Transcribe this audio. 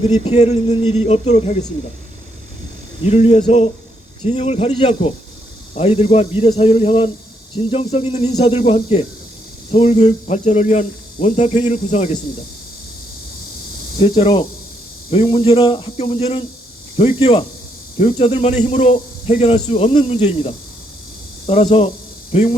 들이 피해를 입는 일이 없도록 하겠습니다. 이를 위해서 진영을 가리지 않고 아이들과 미래 사회를 향한 진정성 있는 인사들과 함께 서울교육 발전을 위한 원탁회의를 구성하겠습니다. 셋째로 교육 문제나 학교 문제는 교육계와 교육자들만의 힘으로 해결할 수 없는 문제입니다. 따라서 교육